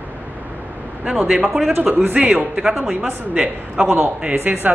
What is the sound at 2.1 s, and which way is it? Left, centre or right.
Speech, right.